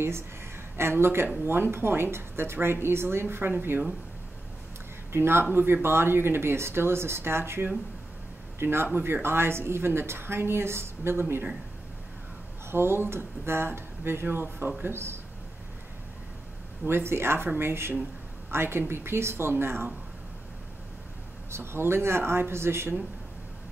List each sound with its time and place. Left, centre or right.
0.7 s speech: right
5.1 s speech: right
12.7 s speech: right
16.8 s speech: right
21.5 s speech: right